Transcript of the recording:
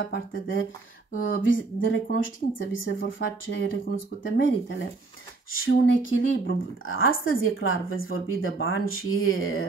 Parte de recunoștință, vi se vor face recunoscute meritele și un echilibru. Astăzi e clar, veți vorbi de bani și